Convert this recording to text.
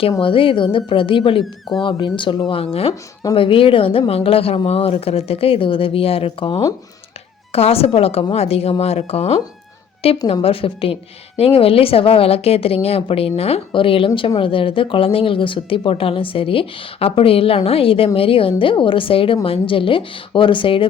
போது இது வந்து பிரதிபலிக்கும் அப்படின்னு சொல்லுவாங்க. நம்ம வீடு வந்து மங்களகரமாகவும் இருக்கிறதுக்கு இது உதவியாக இருக்கும். காசு புழக்கமும் அதிகமாக இருக்கும். டிப் நம்பர் 15, நீங்கள் வெள்ளி செவ்வாய் விளக்கேற்றுறீங்க அப்படின்னா ஒரு எலுமிச்சம்பழத்தை எடுத்து குழந்தைங்களுக்கு சுற்றி போட்டாலும் சரி, அப்படி இல்லைன்னா இதேமாரி வந்து ஒரு சைடு மஞ்சள், ஒரு சைடு